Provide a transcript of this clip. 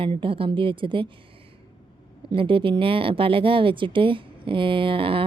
കേട്ടോ ആ കമ്പി വെച്ചത്. എന്നിട്ട് പിന്നെ പലക വെച്ചിട്ട്.